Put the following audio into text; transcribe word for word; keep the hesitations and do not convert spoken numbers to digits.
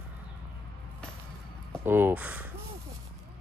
Oof.